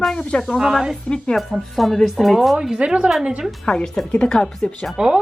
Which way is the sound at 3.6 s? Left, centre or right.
Centre.